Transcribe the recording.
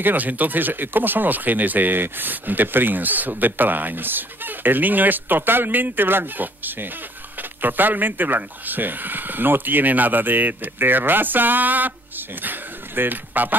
Explíquenos entonces, ¿cómo son los genes de Prince, de Prince? El niño es totalmente blanco. Sí. Totalmente blanco. Sí. No tiene nada de raza. Sí. Del papá.